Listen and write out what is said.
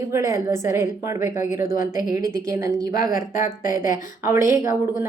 ನೀವುಗಳೇ ಅಲ್ವಾ sir help ಮಾಡಬೇಕಾಗಿರೋದು ಅಂತ ಹೇಳಿದ್ದಕ್ಕೆ ನನಗೆ ಇವಾಗ ಅರ್ಥ ಆಗ್ತಾ ಇದೆ ಅವಳು ಹೇಗೆ ಆ ಹುಡುಗನ.